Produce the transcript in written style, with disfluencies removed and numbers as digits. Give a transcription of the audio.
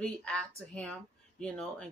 Reach out to him, you know, and